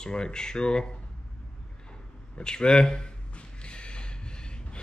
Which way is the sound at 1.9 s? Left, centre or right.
Left.